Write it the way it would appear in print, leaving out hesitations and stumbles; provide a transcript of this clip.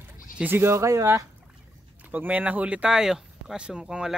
Sisigaw kayo ha. Pag may nahuli tayo. Kaso mukhang wala.